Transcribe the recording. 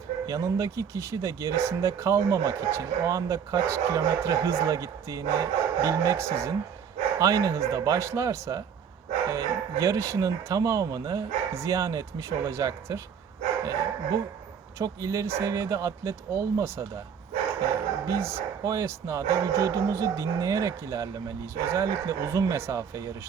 Yanındaki kişi de gerisinde kalmamak için o anda kaç kilometre hızla gittiğini bilmeksizin aynı hızda başlarsa yarışının tamamını ziyan etmiş olacaktır. Bu çok ileri seviyede atlet olmasa da biz o esnada vücudumuzu dinleyerek ilerlemeliyiz. Özellikle uzun mesafe yarışlarında.